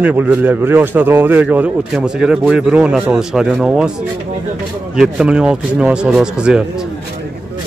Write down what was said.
Ming pul berilyapti. 1 yoshda atrofida yoki o'tgan bo'lsa kerak, bo'yi 1.10 atrofida chiqadigan ovoz. 7 million 600 ming savdosi qizyapti.